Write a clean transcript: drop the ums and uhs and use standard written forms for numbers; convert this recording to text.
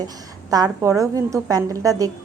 তারপরেও কিন্তু প্যান্ডেলটা দেখতে।